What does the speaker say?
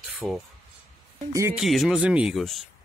De forro. E aqui, os meus amigos.